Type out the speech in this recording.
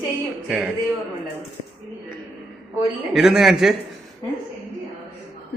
ചെയ്യും, ചെയ്തതേ ഓർമ്മ ഉണ്ടാവും. കൊല്ലം. ഇതൊന്ന് കാണിച്ചേ.